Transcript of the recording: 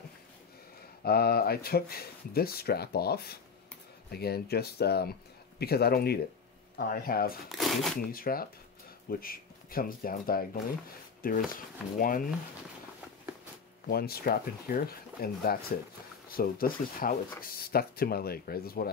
I took this strap off, again, just because I don't need it. I have this knee strap, which comes down diagonally. There is one strap in here, and that's it. So this is how it's stuck to my leg, right? This is what